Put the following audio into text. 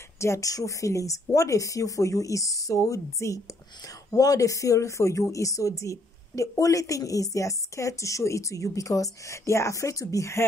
Their true feelings. What they feel for you is so deep. What they feel for you is so deep. The only thing is they are scared to show it to you because they are afraid to be hurt.